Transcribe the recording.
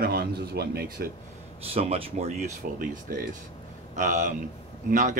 Add-ons is what makes it so much more useful these days. Not